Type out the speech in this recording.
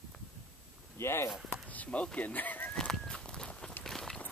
Yeah, smoking.